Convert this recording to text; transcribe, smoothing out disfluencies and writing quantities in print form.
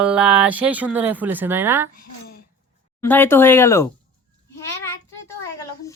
আল্লাহ, সেই সুন্দর হয়ে ফুলেছে, তাই না? হ্যাঁ। সন্ধ্যায় তো হয়ে গেল। হ্যাঁ, রাত্রে তো হয়ে গেল এখন।